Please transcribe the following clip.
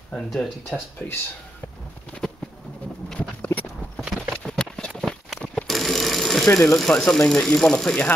and dirty test piece. It really looks like something that you want to put your